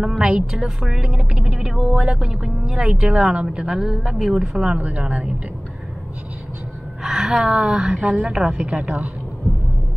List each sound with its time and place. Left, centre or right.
0.3 s a woman's voice: centre
7.0 s a woman's voice: centre; by 9.1 s right